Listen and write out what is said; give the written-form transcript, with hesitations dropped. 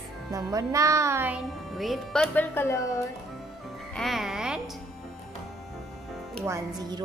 Number 9 with purple color and 1 0.